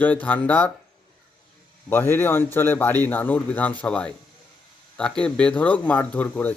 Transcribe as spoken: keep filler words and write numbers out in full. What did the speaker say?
বিজয় thunder বহেরি অঞ্চলে বাড়ি নানুর বিধানসভায়, তাকে বেধড়ক মারধর করেছে।